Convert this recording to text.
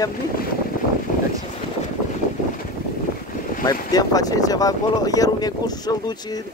Lemne? Mai putem face ceva acolo, ierul neguș și-l duci.